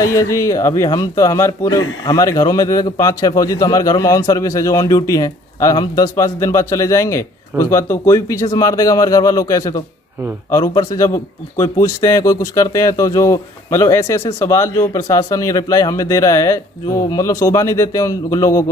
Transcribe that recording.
ये जी अभी हम तो हमारे पूरे हमारे घरों में तो 5-6 फौजी तो हमारे घरों में ऑन सर्विस है, जो ऑन ड्यूटी है। हम 10-5 दिन बाद चले जाएंगे, उसके बाद तो कोई भी पीछे से मार देगा हमारे घर वालों को ऐसे तो। और ऊपर से जब कोई पूछते हैं, कोई कुछ करते हैं, तो जो मतलब ऐसे ऐसे सवाल जो प्रशासन ये रिप्लाई हमें दे रहा है, जो मतलब शोभा नहीं देते हैं उन लोगों को।